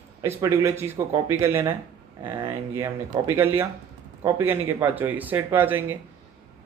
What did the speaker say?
इस पर्टिकुलर चीज़ को कॉपी कर लेना है एंड ये हमने कॉपी कर लिया। कॉपी करने के बाद जो है इस साइड पर आ जाएंगे।